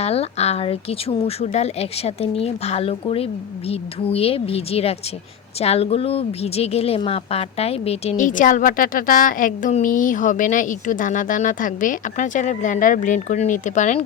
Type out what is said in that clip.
ডাল আর কিছু মুসুর ডাল একসাথে নিয়ে ভালো করে ধুয়ে ভিজিয়ে রাখছে। চালগুলো ভিজে গেলে মা পাটায় বেটে নিবে। এই চাল বাটাটা একদম মিহি হবে না, একটু দানা দানা থাকবে। আপনারা চাইলে ব্লেন্ডার ব্লেন্ড করে নিতে পারেন।